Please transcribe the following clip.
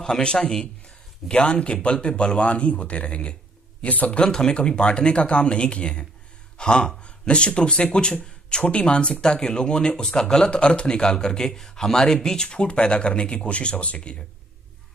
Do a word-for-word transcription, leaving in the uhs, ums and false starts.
हमेशा ही ज्ञान के बल पे बलवान ही होते रहेंगे। ये सदग्रंथ हमें कभी बांटने का काम नहीं किए हैं। हाँ, निश्चित रूप से कुछ छोटी मानसिकता के लोगों ने उसका गलत अर्थ निकाल करके हमारे बीच फूट पैदा करने की कोशिश अवश्य की है।